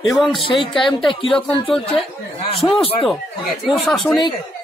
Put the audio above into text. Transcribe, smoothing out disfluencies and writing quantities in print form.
এবং সেই ক্যাম্পটা কীরকম চলছে সমস্ত প্রশাসনিক।